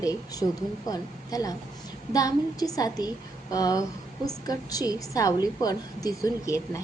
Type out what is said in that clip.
शोधून पण त्याला दामिनीची साधी पुसटशी सावली पण दिसून येत नाही.